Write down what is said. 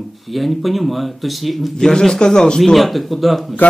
Я не понимаю. То есть я же сказал, что... Меня ты куда относишь?